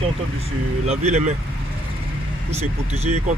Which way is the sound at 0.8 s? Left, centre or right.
Right.